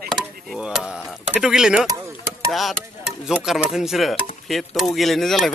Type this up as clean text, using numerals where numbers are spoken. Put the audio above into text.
वा फेथ' गेलेनो दा जकार माथो नोंसोरो फेथ' गेलेनो जालायबाय।